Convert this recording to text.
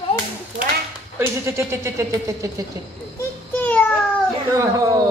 Quá. Ôi, chết chết chết chết chết chết chết chết chết.